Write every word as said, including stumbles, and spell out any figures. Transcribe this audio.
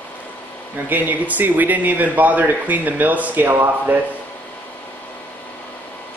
Again, you can see we didn't even bother to clean the mill scale off this.